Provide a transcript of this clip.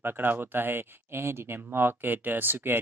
पकड़ा होता है। And in a market square.